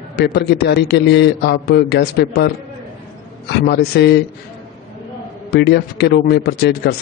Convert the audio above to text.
Paper की तैयारी के लिए आप गैस पेपर हमारे से PDF के रूप में परचेज कर।